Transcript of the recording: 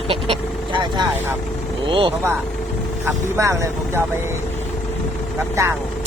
ใช่ใช่ครับ โอ้ เพราะว่าขับดีมากเลย ผมจะเอาไปรับจ้าง